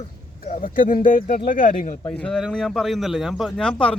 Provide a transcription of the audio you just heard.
അതൊക്കെ നിന്റെ ആയിട്ടുള്ള കാര്യങ്ങൾ, പൈസ കാര്യങ്ങൾ ഞാൻ പറയുന്നില്ല. ഞാൻ പറഞ്ഞു.